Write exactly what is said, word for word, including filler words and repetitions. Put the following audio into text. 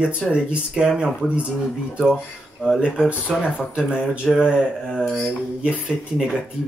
Degli schermi ha un po' disinibito eh, le persone, ha fatto emergere eh, gli effetti negativi.